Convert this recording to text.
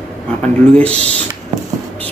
Makan dulu guys.